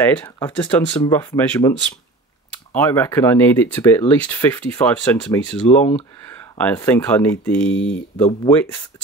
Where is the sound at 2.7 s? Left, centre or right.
Centre.